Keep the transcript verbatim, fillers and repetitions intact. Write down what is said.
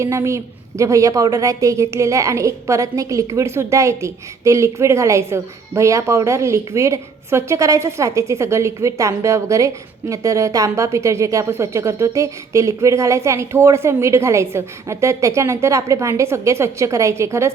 ना मी जे भैया पावडर आहे ते घेतलेलं आहे आणि एक परत ना एक लिक्विडसुद्धा येते, ते लिक्विड घालायचं. भैया पावडर, लिक्विड स्वच्छ करायचंच राहते ते सगळं लिक्विड, तांब्या वगैरे, तर तांबा पितळ जे काही आपण स्वच्छ करतो ते ते लिक्विड घालायचं आणि थोडंसं मीठ घालायचं. तर त्याच्यानंतर आपले भांडे सगळे स्वच्छ करायचे खरंच.